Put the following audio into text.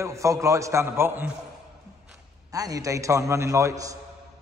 Little fog lights down the bottom and your daytime running lights.